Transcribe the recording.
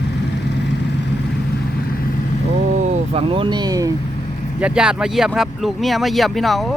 โอ้ฝั่งนู้นนี่ ญาติญาติๆมาเยี่ยมครับ ลูกเมียมาเยี่ยมพี่น้องโอ้